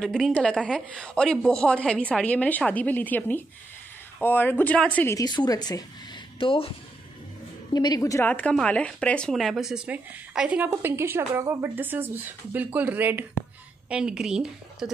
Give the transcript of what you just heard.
Green colour का है और ये बहुत हैवी साड़ी है। मैंने शादी में ली थी अपनी और गुजरात से ली थी, सूरत से। तो ये मेरी गुजरात का माल है, प्रेस होना है बस इसमें। I think आपको पिंकिश लग रहा होगा but this is बिल्कुल red and green. तो।